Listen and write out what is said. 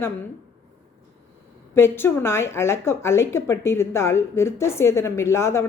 பெற்றவனாய் அழைக்கப்பட்டிருந்தால் விருத்த சேதனம் இல்லாதவன்.